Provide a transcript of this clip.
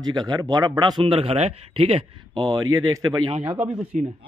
जी का घर बड़ा बड़ा सुंदर घर है, ठीक है। और ये देखते भाई यहाँ का भी कुछ सीन है।